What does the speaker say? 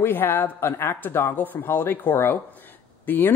We have an AKTA dongle from HolidayCoro. The